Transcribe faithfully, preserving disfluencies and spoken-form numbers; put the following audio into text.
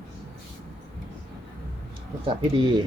ก็จับให้ดี